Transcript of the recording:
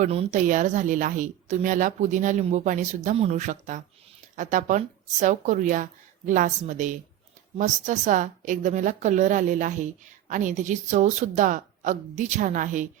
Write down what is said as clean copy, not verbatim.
बनवून तयार झालेला आहे. तुम्ही याला पुदिना लिंबू पाणीसुद्धा म्हणू शकता. आता आपण सर्व करूया ग्लासमध्ये. मस्त असा एकदम याला कलर आलेला आहे आणि त्याची चवसुद्धा अगदी छान आहे.